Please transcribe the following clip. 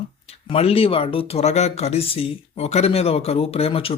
మళ్ళీ వాళ్ళు త్వరగా కలిసి ఒకరి మీద ఒకరు ప్రేమ.